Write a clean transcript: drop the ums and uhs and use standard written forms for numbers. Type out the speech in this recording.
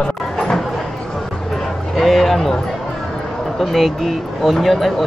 Eh ano, ito negi, onion, ay.